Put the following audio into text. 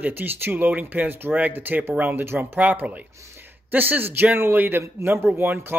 That these two loading pins drag the tape around the drum properly. This is generally the number one cause.